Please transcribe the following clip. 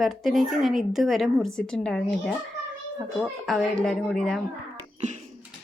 ബർത്ത്ഡേക്ക് ഞാൻ ഇതുവരെ മുറിച്ചിട്ടുണ്ടായിരുന്നില്ല. അപ്പോൾ അവരെല്ലാവരും കൂടി ഇതാ.